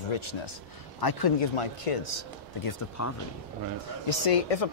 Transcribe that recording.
Richness. I couldn't give my kids the gift of poverty. Right. You see, if a